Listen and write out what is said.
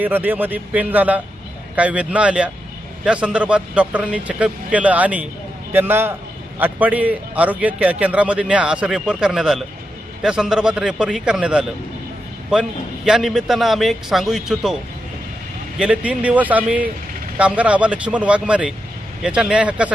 हृदयामध्ये pen झाला, काय वेदना आल्या, त्या संदर्भात डॉक्टरांनी चेकअप केलं आणि त्यांना आटपाडी आरोग्य केंद्रामध्ये न्या असं रेफर करण्यात आलं. त्या संदर्भात रेफरही करण्यात आलं. पण या निमित्तानं आम्ही एक सांगू इच्छितो, गेले 3 दिवस आम्ही कामगार आबा लक्ष्मण वाघमारे याच्या न्याय हक्कासाठी.